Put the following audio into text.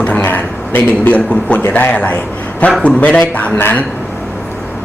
ทำงานใน1เดือนคุณควรจะได้อะไร ถ้าคุณไม่ได้ตามนั้น